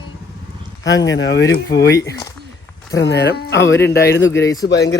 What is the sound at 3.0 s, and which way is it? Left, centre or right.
Speech, left.